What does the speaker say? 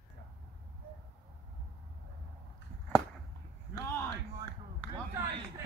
Nice, Michael.